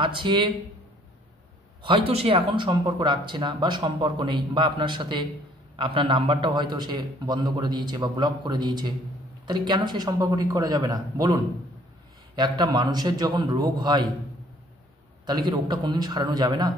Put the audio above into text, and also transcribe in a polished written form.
আছে, হয়তো সে এখন সম্পর্ক রাখছে না বা সম্পর্ক নেই, বা আপনার সাথে আপনার নাম্বারটাও হয়তো সে বন্ধ করে দিয়েছে বা ব্লক করে দিয়েছে, তাহলে কেন সে সম্পর্ক ঠিক করা যাবে না বলুন? একটা মানুষের যখন রোগ হয় তাহলে কি রোগটা কোনোদিন সারানো যাবে না?